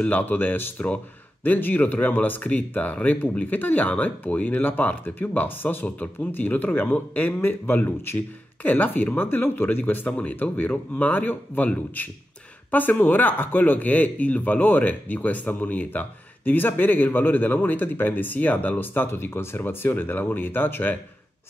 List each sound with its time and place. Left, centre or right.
0.0 s a man's voice: left
8.6 s a man's voice: left